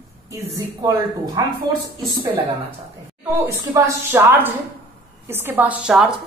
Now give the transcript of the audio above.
Is equal to, हम force इस पे लगाना चाहते हैं, तो इसके पास चार्ज है, इसके पास चार्ज।